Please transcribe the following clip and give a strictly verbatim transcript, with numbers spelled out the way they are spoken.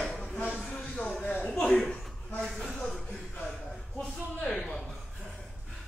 体重移動で重いよ。体重移動で切り替えたい。故障だよ今の。